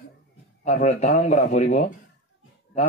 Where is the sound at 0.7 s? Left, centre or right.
Left.